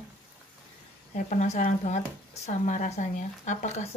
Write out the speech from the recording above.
Saya penasaran banget sama rasanya. Apakah